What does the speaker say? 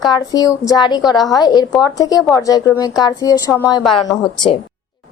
Curfew জারি করা হয়। এরপর থেকে পর্যায়ক্রমে কারফিউয়ের সময় বাড়ানো হচ্ছে।